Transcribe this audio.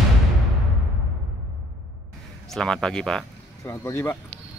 Selamat pagi, Pak. Selamat pagi, Pak.